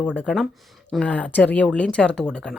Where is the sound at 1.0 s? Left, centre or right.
Left.